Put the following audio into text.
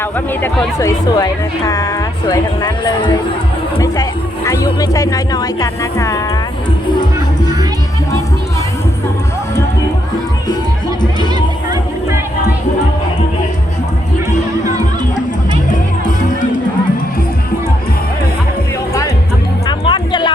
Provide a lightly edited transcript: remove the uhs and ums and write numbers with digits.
ก็มีแต่คนสวยๆนะคะ สวยทั้งนั้นเลย ไม่ใช่อายุไม่ใช่น้อยๆกันนะคะ อามอนจะ